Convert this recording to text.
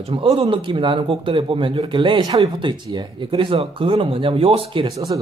좀 어두운 느낌이 나는 곡들에 보면 이렇게 레 샵이 붙어 있지. 예. 그래서 그거는 뭐냐면 요 스케일을 써서.